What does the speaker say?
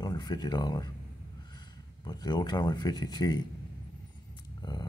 Under $50. But the Oldtimer 50T.